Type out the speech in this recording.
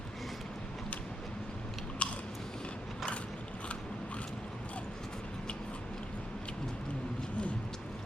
(no speech)